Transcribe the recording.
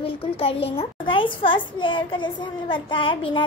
बिल्कुल कर लेगा। तो guys first layer का जैसे हमने बताया बिना।